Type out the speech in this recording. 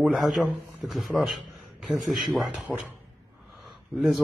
أول حاجة داك الفراش كان فيه شي واحد آخر. Les.